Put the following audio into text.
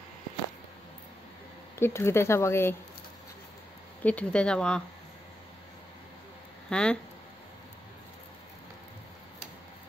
Ki duwite sapa ki? Ki duwite sapa? Hah?